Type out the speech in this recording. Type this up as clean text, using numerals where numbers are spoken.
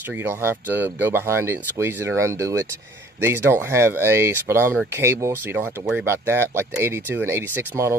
You don't have to go behind it and squeeze it or undo it. These don't have a speedometer cable, so you don't have to worry about that like the 82 and 86 models.